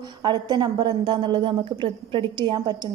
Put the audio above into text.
അടുത്ത നമ്പർ എന്താണെന്നുള്ളത് നമുക്ക് പ്രെഡിക്റ്റ് ചെയ്യാൻ പറ്റുന്നത്.